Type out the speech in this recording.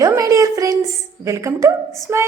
Hello my dear friends, welcome to Smile.